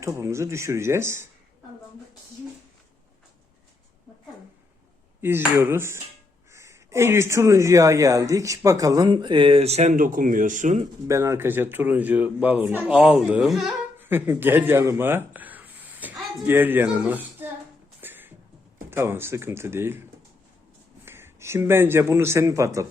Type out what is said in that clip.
Topumuzu düşüreceğiz. Allah bakayım. Bakalım. İzliyoruz. Eylül, turuncuya geldik. Bakalım sen dokunmuyorsun. Ben arkadaşlar turuncu balonu aldım. Gel yanıma. Gel yanıma. Düştü. Tamam, sıkıntı değil. Şimdi bence bunu senin patlat.